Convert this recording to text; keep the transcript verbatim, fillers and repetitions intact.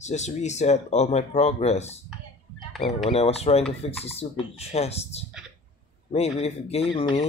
Just reset all my progress. Uh, when I was trying to fix the stupid chest. Maybe if it gave me